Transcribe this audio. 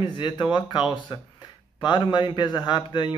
Camiseta ou a calça. Para uma limpeza rápida em